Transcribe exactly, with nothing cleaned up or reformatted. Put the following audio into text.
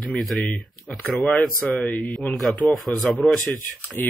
Дмитрий открывается, и он готов забросить. И